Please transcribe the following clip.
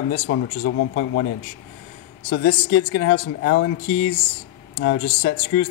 On this one, which is a 1.1 inch. So this skid's going to have some Allen keys, just set screws.